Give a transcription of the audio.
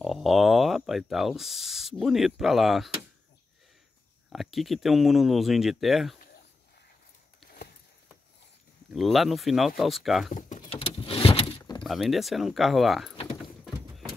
Ó, rapaz, tá bonito pra lá. Aqui que tem um murunduzinho de terra. Lá no final tá os carros. Lá vem descendo um carro lá.